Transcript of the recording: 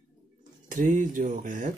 3 যোগ 1।